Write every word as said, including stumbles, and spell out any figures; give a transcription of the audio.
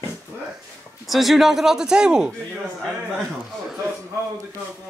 What? Since you knocked it off the table. Nigga, that's out of bounds. I would've told some hoes to come for.